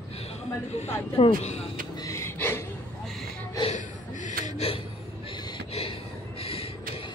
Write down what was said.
Baka maligo tayo dyan.